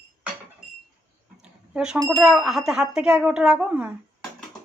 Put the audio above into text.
এবার শঙ্করটা হাত থেকে আগে ওটা রাখো। হ্যাঁ।